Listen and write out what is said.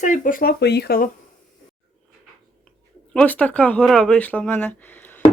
І пішла, поїхала. Ось така гора вийшла в мене.